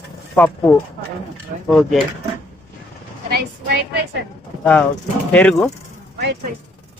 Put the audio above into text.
పప్పు. Okay. Rice, white rice అండి. Okay. పెరుగు. White rice.